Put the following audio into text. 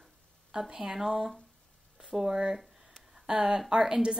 A panel for art and design.